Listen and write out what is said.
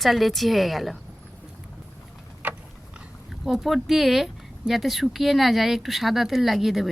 লেচি হয়ে গেল। ওপর দিয়ে যাতে শুকিয়ে না যায় একটু সাদা তেল লাগিয়ে দেবো।